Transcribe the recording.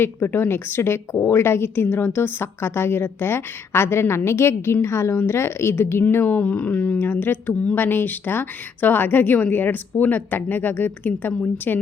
ಇಟ್ಬಿಟ್ಟು next day ಕೋಲ್ಡಾಗಿ ತಿಂದ್ರಂತೂ ಸಖತ್ತಾಗಿರುತ್ತೆ. ಆದರೆ ನನಗೆ ಗಿಣ್ಣು ಹಾಲು ಅಂದರೆ, ಇದು ಗಿಣ್ಣು ಅಂದರೆ ತುಂಬಾ ಇಷ್ಟ. ಸೊ ಹಾಗಾಗಿ ಒಂದು 2 ಸ್ಪೂನ್ ಅದು ತಣ್ಣಗಾಗೋದಕ್ಕಿಂತ ಮುಂಚೆನೇ.